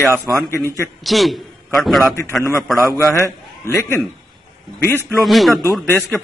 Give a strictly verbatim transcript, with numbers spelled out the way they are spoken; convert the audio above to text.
आसमान के नीचे जी कड़कड़ाती ठंड में पड़ा हुआ है, लेकिन बीस किलोमीटर दूर देश के।